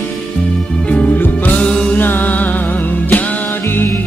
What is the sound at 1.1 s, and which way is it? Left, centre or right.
Music, left.